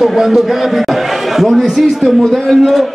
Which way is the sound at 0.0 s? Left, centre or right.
Centre.